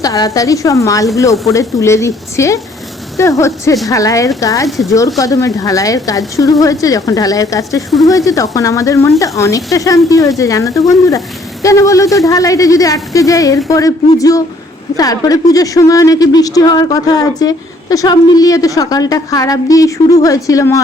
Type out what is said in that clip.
তাড়াতাড়ি সব মালগুলো ওপরে তুলে দিচ্ছে। তো হচ্ছে ঢালাইয়ের কাজ, জোর কদমে ঢালাইয়ের কাজ শুরু হয়েছে। যখন ঢালাইয়ের কাজটা শুরু হয়েছে তখন আমাদের মনটা অনেকটা শান্তি হয়েছে, জানো তো বন্ধুরা। কেন বলো তো, ঢালাইটা যদি আটকে যায় এরপরে পুজো, তারপরে পুজোর সময় নাকি বৃষ্টি হওয়ার কথা আছে। তো সব মিলিয়ে তো সকালটা খারাপ দিয়ে শুরু হয়েছিল।